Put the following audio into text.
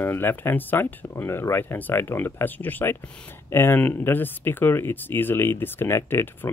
left hand side, on the right hand side on the passenger side. And there's a speaker. It's easily disconnected from.